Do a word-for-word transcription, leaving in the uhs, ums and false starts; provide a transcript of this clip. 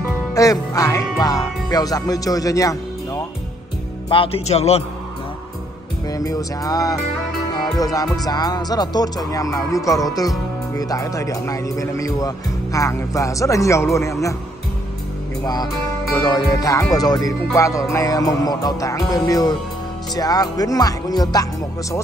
Êm ái và bèo giặt mây trôi cho anh em. Đó, bao thị trường luôn. Đó. Bên em sẽ đưa ra mức giá rất là tốt cho anh em nào nhu cầu đầu tư. Vì tại cái thời điểm này thì bên em hàng và rất là nhiều luôn em nhé. Nhưng mà vừa rồi tháng vừa rồi thì cũng qua rồi, nay mùng một đầu tháng bên em sẽ khuyến mại cũng như tặng một cái số.